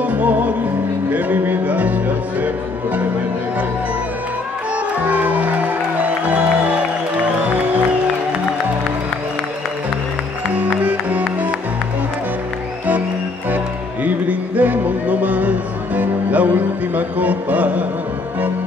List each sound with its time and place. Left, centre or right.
0.0 s music: right
5.0 s music: right
10.8 s music: right
14.0 s music: right